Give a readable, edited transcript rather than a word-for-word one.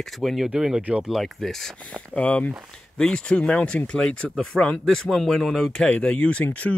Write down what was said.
When you're doing a job like this. These two mounting plates at the front, this one went on okay. They're using two